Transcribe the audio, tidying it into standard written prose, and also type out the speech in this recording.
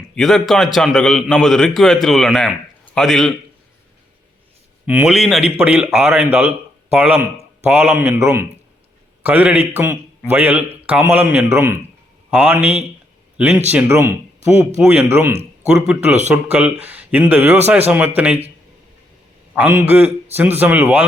இதற்கான சான்றுகள் நமது ரிக்வேதத்தில் உள்ளன. அதில் மொழியின் அடிப்படையில் ஆராய்ந்தால் பழம் பாலம் என்றும், கதிரடிக்கும் வயல் கமலம் என்றும், ஆணி லிஞ்ச் என்றும், பூ பூ என்றும் குறிப்பிட்டுள்ள சொற்கள் இந்த விவசாய சமூகத்தினை அங்கு சிந்து சமவெளியில் வாழ்ந்த.